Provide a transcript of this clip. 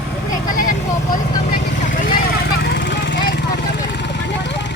ఇప్పుడు ఎక్కలేదనుకో, police complaint ఇస్తా. ఏయ్, కొడతా మరి ఇప్పుడు. బండెక్కు.